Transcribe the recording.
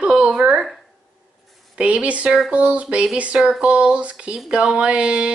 Over. Baby circles, baby circles, keep going.